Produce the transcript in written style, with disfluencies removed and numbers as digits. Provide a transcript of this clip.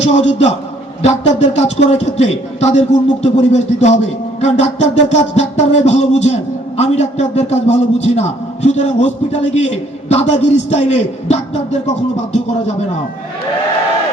সহযোদ্ধা ডাক্তারদের কাজ করার ক্ষেত্রে তাদেরকে উন্মুক্ত পরিবেশ দিতে হবে, কারণ ডাক্তারদের কাজ ডাক্তাররাই ভালো বুঝেন, আমি ডাক্তারদের কাজ ভালো বুঝি না। সুতরাং হসপিটালে গিয়ে দাদাগিরি স্টাইলে ডাক্তারদের কখনো বাধ্য করা যাবে না।